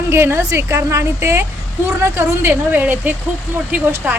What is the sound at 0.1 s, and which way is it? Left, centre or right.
A woman's voice, right.